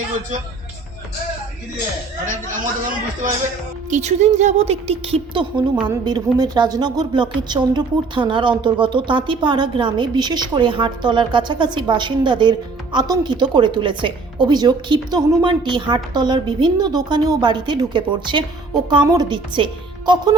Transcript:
করছো, বুঝতে পারবে। কিছুদিন যাবৎ একটি ক্ষিপ্ত হনুমান বীরভূমের রাজনগর ব্লকের চন্দ্রপুর থানার অন্তর্গত তাঁতিপাড়া গ্রামে বিশেষ করে হাটতলার কাছাকাছি বাসিন্দাদের আতঙ্কিত করে তুলেছে। অভিযোগ, ক্ষিপ্ত হনুমানটি হাটতলার বিভিন্ন দোকানে ও বাড়িতে ঢুকে পড়ছে ও কামড় দিচ্ছে। কখনো।